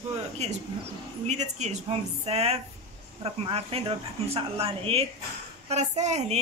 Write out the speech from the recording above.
كيعجبهم الوليدات، كيعجبهم بزاف. راكم عارفين دابا بحكم ان شاء الله العيد راه ساهلين.